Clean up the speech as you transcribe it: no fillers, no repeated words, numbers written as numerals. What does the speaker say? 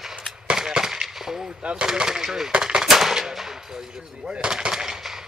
Yeah. That's what you're gonna do. So you just need to.